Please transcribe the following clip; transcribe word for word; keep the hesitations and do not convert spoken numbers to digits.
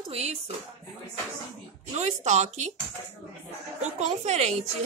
Enquanto isso, no estoque, o conferente.